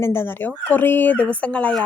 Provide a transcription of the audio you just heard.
എന്താണെന്നറിയോ, കുറേ ദിവസങ്ങളായി.